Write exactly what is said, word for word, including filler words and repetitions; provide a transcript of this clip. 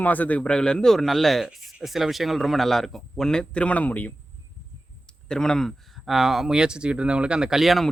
மாதத்துக்கு பிறகுலேருந்து ஒரு நல்ல சில விஷயங்கள் ரொம்ப நல்லாயிருக்கும். ஒன்று, திருமணம் முடியும். திருமணம் முயற்சிச்சுக்கிட்டு இருந்தவங்களுக்கு அந்த கல்யாணம்.